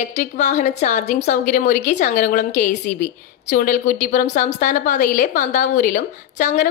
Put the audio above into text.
Electric വാഹന charging സൗകര്യമൊരുക്കി Changaramkulam KSEB. Choondal Kuttippuram സംസ്ഥാന പാതയിലെ പന്താവൂരിലും.